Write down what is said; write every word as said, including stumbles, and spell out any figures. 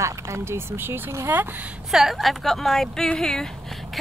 Back and do some shooting here. So I've got my Boohoo.